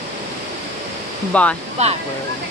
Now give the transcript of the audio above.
Bye. Bye.